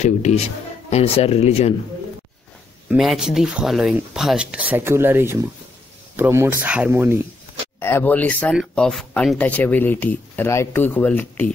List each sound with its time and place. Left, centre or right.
0.0 s speech: left
2.9 s speech: centre
7.8 s speech: centre